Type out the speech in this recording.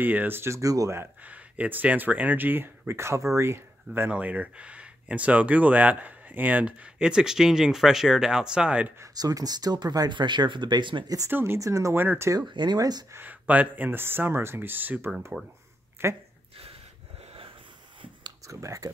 Is, just Google that. It stands for Energy Recovery Ventilator. And so Google that, and it's exchanging fresh air to outside, so we can still provide fresh air for the basement. It still needs it in the winter too, anyways, but in the summer it's gonna be super important. Okay, let's go back up.